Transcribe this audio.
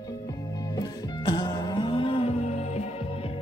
Ah.